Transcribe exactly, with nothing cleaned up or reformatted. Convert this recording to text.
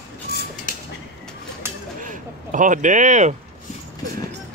Oh, damn.